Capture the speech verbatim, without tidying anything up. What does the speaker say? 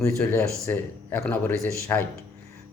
চলে আসছে, এখন আবার হয়েছে ষাট।